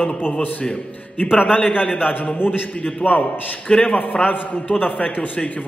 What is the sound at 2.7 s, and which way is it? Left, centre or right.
Speech, left.